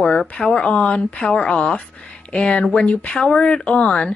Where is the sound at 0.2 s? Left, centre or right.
Centre.